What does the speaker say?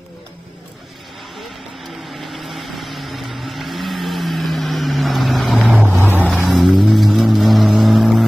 (no speech)